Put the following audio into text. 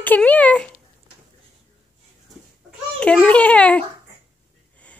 Come here. Okay, Come here.